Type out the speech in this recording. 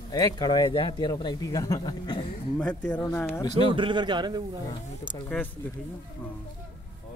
ए खड़ो है जा तेरो प्रैक्टिकल। मैं तेरो ना यार। तो ड्रिल करके आ रहे हैं पूरा। कैसे दिखाइए। हां।